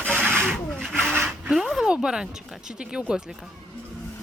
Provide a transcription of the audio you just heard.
Другого баранчика чи тільки у козлика?